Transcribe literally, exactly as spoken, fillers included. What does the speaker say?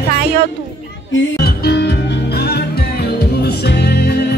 Tá em YouTube.